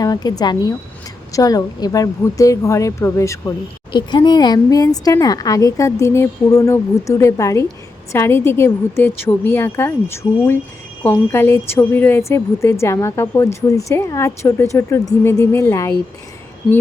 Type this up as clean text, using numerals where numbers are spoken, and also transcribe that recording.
আমাকে জানিও। চলো এবার ভূতের ঘরে প্রবেশ করি। এখানের অ্যাম্বিয়েন্সটা না আগেকার দিনে পুরনো ভুতুড়ে বাড়ি, চারিদিকে ভূতের ছবি আঁকা, ঝুল, কঙ্কালের ছবি রয়েছে, ভূতের জামা কাপড় ঝুলছে আর ছোট ছোট ধিমে ধিমে লাইট।